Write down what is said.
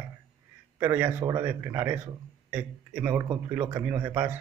Pero ya es hora de frenar eso. Es mejor construir los caminos de paz.